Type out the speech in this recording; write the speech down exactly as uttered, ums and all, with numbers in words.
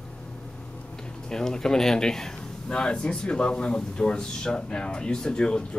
Yeah, it'll come in handy. No, it seems to be leveling with the doors shut now. It used to do it with the